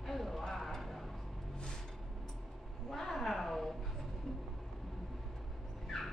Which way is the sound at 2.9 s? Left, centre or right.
Centre.